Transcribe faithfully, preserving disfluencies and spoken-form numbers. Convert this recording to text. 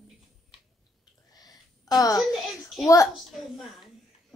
Uh, what?